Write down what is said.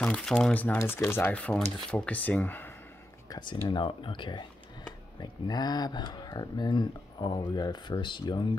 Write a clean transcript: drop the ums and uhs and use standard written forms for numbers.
Phone is not as good as iPhone. The focusing cuts in and out. Okay. McNabb, Hartman. Oh, we got a first Young.